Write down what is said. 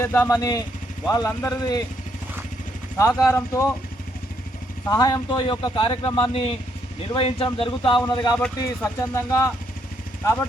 చేద్దామని వాళ్ళందరి సహకారంతో, సహాయంతో ఈ యొక్క కార్యక్రమాన్ని నిర్వహించడం జరుగుతూ ఉన్నది. కాబట్టి స్వచ్ఛందంగా కాబట్టి.